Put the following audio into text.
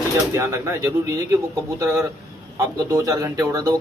चीज़ आप ध्यान रखना है, जरूरी नहीं है कि वो कबूतर अगर आपको 2-4 घंटे उड़ा तो वो।